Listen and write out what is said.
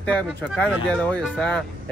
Michoacán. El día de hoy está